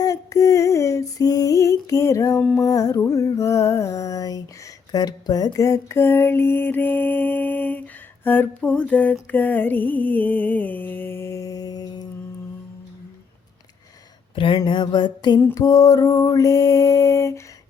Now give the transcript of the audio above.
எனக்கு சீக்கிரம் அருள்வாய் கற்பக களிரே அற்புத கரியே. பிரணவத்தின் பொருளே.